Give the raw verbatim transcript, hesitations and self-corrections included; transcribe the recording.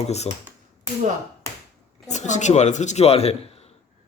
꼈어? 누구야? 솔직히 말해, 솔직히 말해.